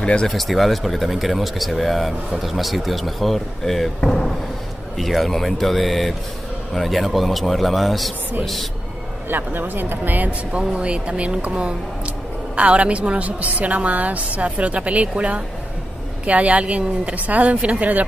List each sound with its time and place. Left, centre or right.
0.0 s speech: left
0.3 s speech: centre
4.9 s speech: centre
9.3 s speech: right
10.8 s a woman's voice: right